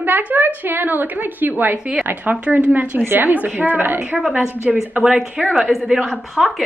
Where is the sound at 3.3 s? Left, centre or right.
Right.